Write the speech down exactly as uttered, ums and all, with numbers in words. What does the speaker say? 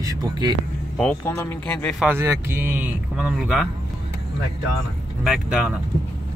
Porque olha o condomínio que a gente veio fazer aqui em... Como é o nome do lugar? McDonough. McDonough.